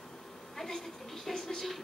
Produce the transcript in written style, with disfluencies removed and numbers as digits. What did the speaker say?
私たちで撃退しましょう。